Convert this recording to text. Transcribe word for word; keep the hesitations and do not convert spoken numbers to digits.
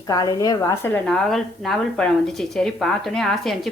காலையிலேயே வாசலில் நாவல் நாவல் பழம் வந்துச்சு. சரி, பார்த்தோன்னே ஆசையாக இருந்துச்சு.